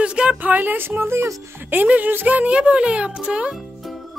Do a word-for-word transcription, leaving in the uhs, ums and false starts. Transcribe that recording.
Rüzgar paylaşmalıyız. Emir, Rüzgar niye böyle yaptı?